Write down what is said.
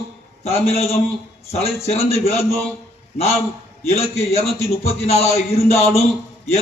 தமிழகம் சிறந்து விளங்கும். நாம் இலக்கு 234 இருந்தாலும்.